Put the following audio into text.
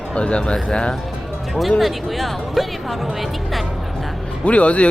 오자마자 둘째 날이고요. 오늘이 바로 웨딩 날입니다. 우리 어제.